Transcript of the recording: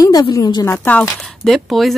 Da vilinha de Natal, depois.